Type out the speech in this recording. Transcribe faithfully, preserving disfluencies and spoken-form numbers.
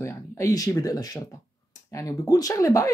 يعني اي شيء بدق للشرطة، يعني وبيكون شغله بايخة.